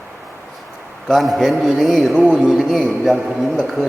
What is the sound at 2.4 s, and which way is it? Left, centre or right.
Speech, centre.